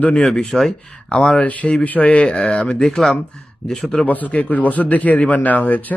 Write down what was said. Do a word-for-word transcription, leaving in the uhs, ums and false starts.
নিন্দনীয় বিষয়। আমার সেই বিষয়ে আমি দেখলাম যে সতেরো বছরকে একুশ বছর দেখিয়ে রিমান্ড নেওয়া হয়েছে।